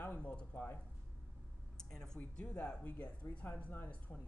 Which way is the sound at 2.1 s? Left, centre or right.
Centre.